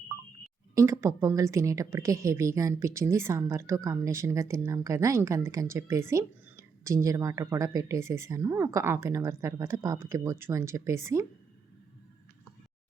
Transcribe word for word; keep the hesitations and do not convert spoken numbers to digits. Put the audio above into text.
ఇంకా పప్పు పొంగల్ తినేటప్పటికే హెవీగా అనిపించింది. సాంబార్తో కాంబినేషన్గా తిన్నాం కదా, ఇంకా అందుకని చెప్పేసి జింజర్ వాటర్ కూడా పెట్టేసేసాను. ఒక half an hour తర్వాత పాపకి ఇవ్వచ్చు అని చెప్పేసి.